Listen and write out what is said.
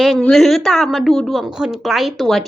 ง หรือตามมาดูดวงคนใกล้ตัว